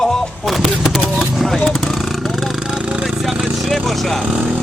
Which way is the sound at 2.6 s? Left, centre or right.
Centre.